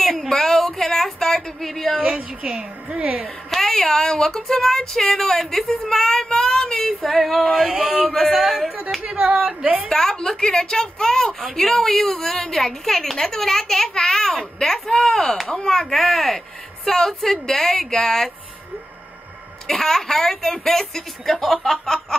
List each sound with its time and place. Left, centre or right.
0.3 s a sound: centre
2.0 s a woman's voice: right
2.9 s a woman's voice: right
3.4 s a woman's voice: centre
7.5 s speech: centre
8.1 s speech: centre
9.0 s a woman's voice: right
9.8 s a woman's voice: centre
15.9 s a woman's voice: centre
19.7 s a woman's voice: centre